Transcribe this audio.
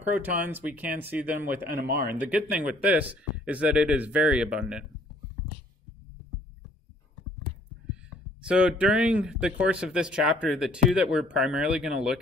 Protons, we can see them with NMR. And the good thing with this is that it is very abundant. So during the course of this chapter, the two that we're primarily going to look